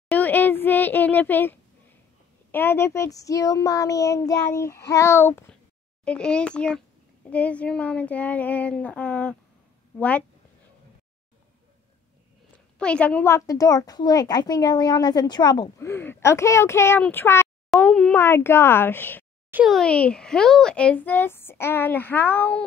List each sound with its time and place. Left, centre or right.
0.1 s a sound: centre
2.5 s a woman's voice: centre
12.7 s a woman's voice: centre